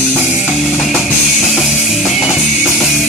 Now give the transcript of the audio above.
(no speech)